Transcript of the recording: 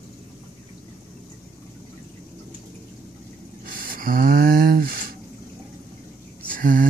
5, 10.